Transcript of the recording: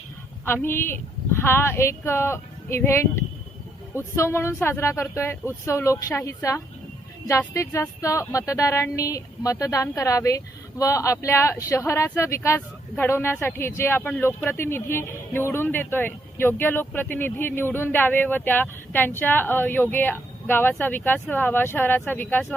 आम्ही हा एक इव्हेंट उत्सव म्हणून साजरा करतोय, उत्सव लोकशाहीचा. जास्तीत जास्त मतदारांनी मतदान करावे व आपल्या शहराचा विकास घडवण्यासाठी जे आपण लोकप्रतिनिधी निवडून देतोय, योग्य लोकप्रतिनिधी निवडून द्यावे व त्यांच्या योगे गावाचा विकास व्हावा, शहराचा विकास व्हावा.